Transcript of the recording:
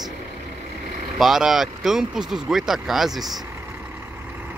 Para Campos dos Goytacazes.